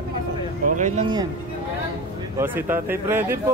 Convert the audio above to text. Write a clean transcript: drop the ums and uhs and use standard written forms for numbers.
Okay lang yan. O si Tatay Freddy po.